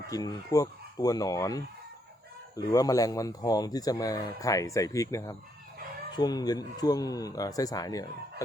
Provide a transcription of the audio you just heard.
กินพวกตัวหนอน หรือว่าแมลงวันทองที่จะมาไข่ใส่พริกนะครับ ช่วงเย็นช่วงสายๆเนี่ย